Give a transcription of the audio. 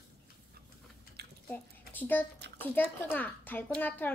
네, 디저트가 달고나처럼.